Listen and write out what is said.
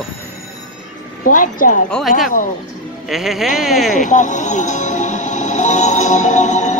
Blackjack. Oh, I got. Bravo. Hey, hey, hey. Place your bets, please.